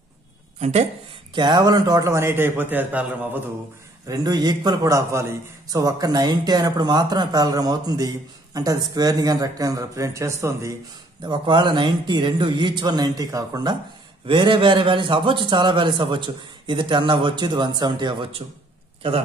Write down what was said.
అంటే కేవలం టోటల్ 180 అయిపోతే అది ప్యారలలోగ్రామ్ అవ్వదు, రెండు ఈక్వల్ కూడా అవ్వాలి. సో ఒక్క 90 అయినప్పుడు మాత్రమే ప్యారలలోగ్రామ్ అవుతుంది. అంటే అది స్క్వేర్ని కానీ రెక్టాంగిల్ రిప్రజెంట్ చేస్తుంది. ఒకవేళ 90 రెండు ఈచ్ వన్ 90 కాకుండా వేరే వేరే వాల్యూస్ అవ్వచ్చు, చాలా వాల్యూస్ అవ్వచ్చు. ఇది 10 అవ్వచ్చు, ఇది 170 అవ్వచ్చు కదా.